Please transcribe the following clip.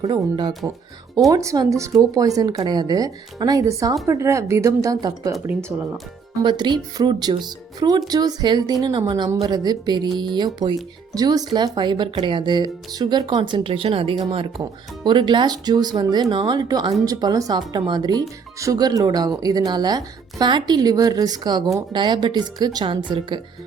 கூட உண்டாக்கும். ஓட்ஸ் வந்து ஸ்லோ பாய்சன் கிடையாது, ஆனால் இது சாப்பிட்ற விதம் தான் தப்பு அப்படின்னு சொல்லலாம். Number 3, fruit juice. Fruit juice ஹெல்த்தின்னு நம்ம நம்புறது பெரிய பொய். ஜூஸில் ஃபைபர் கிடையாது, சுகர் கான்சன்ட்ரேஷன் அதிகமாக இருக்கும். ஒரு கிளாஸ் ஜூஸ் வந்து 4 to 5 பழம் சாப்பிட்ட மாதிரி சுகர் லோட் ஆகும். இதனால் fatty liver risk ஆகும், டயபெட்டிஸ்க்கு சான்ஸ் இருக்குது.